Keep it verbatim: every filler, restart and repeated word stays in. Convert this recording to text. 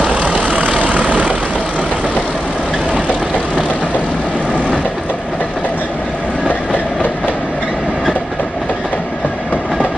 (no speech)